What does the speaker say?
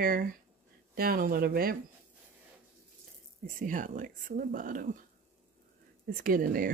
Hair down a little bit. Let's see how it looks on the bottom. It's getting there.